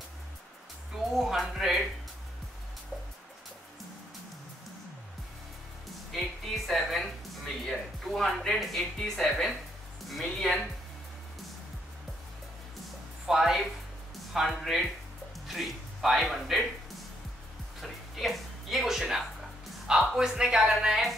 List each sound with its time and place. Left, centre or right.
1.1 s speech: centre
6.1 s music: centre
7.7 s speech: centre
13.3 s speech: centre
17.7 s music: centre
19.9 s speech: centre